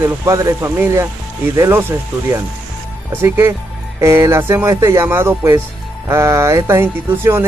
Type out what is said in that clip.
De los padres de familia y de los estudiantes. Así que le hacemos este llamado pues a estas instituciones.